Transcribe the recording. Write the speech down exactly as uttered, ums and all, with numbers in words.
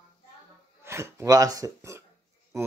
Lots of.